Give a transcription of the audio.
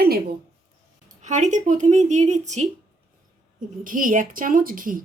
নেব। হাঁড়িতে প্রথমেই দিয়ে দিচ্ছি ঘি, 1 চামচ ঘি।